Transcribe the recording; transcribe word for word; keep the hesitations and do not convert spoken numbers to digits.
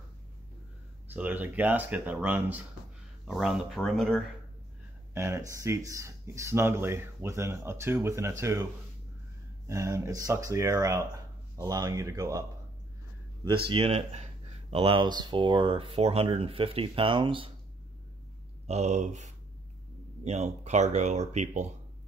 So there's a gasket that runs around the perimeter, and it seats snugly within a tube within a tube, and it sucks the air out, allowing you to go up. This unit allows for four hundred and fifty pounds of, you know, cargo or people.